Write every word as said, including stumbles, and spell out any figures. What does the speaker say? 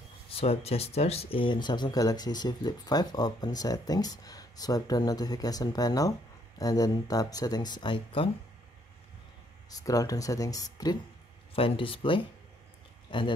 Swipe gestures in Samsung Galaxy Z Flip five, open settings, swipe down notification panel, and then tap settings icon, scroll down settings screen, find display, and then